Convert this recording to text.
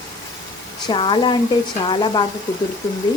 చాలా అంటే చాలా బాగా కుదురుతుంది.